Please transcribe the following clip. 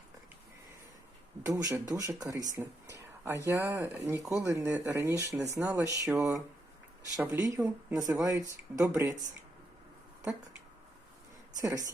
Дуже-дуже корисно. А я ніколи раніше не знала, що шавлію називають добрець. Так? Це.